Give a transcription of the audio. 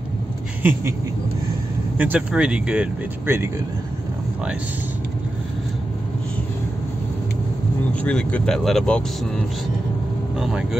It's pretty good place. It's really good, that letterbox, and oh my goodness.